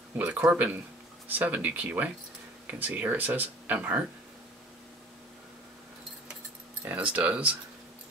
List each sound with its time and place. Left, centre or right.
0.2 s speech: right
6.8 s speech: centre